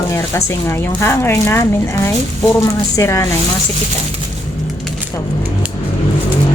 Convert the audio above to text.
Hanger kasi nga yung hanger namin ay puro mga sira na, yung mga sikitan. Ito.